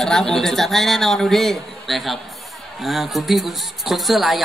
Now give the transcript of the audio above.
ครับผมเดี๋ยวจัดให้แน่นอนดูดิ นะครับ คุณพี่คนเสื้อลาย